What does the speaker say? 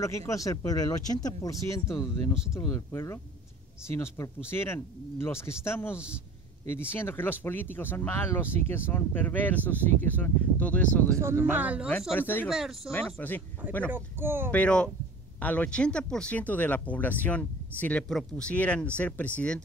¿Qué cosa el pueblo? El 80% de nosotros del pueblo, si nos propusieran, los que estamos diciendo que los políticos son malos y que son perversos y que son todo eso de son malos, son perversos. Bueno, pues sí. Ay, bueno, pero ¿cómo? Pero al 80% de la población, si le propusieran ser presidente